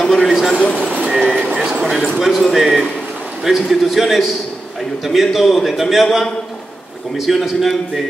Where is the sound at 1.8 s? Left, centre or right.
Centre.